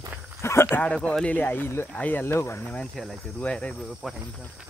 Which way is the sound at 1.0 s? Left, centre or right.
Centre.